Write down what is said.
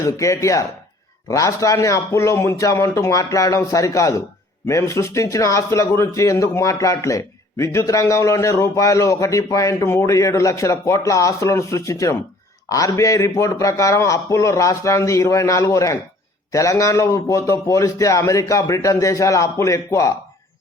కేటీఆర్. రాష్ట్రాన్ని అప్పుల్లో ముంచామంటూ మాట్లాడడం సరికాదు. మేము సృష్టించిన ఆస్తుల గురించి ఎందుకు మాట్లాడలే? విద్యుత్ రంగంలోనే రూపాయలు 1.37 లక్షల కోట్ల ఆస్తులను సృష్టించినాం. ఆర్బీఐ రిపోర్టు ప్రకారం అప్పుల్లో రాష్ట్రానికి 24వ ర్యాంక్. తెలంగాణతో పోలిస్తే అమెరికా, బ్రిటన్ దేశాల అప్పులు ఎక్కువ.